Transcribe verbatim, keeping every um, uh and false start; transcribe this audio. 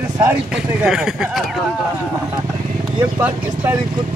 सारी पटेगा वो। ये पाकिस्तानी कुत्ता।